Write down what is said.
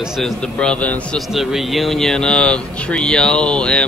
This is the brother and sister reunion of Trio and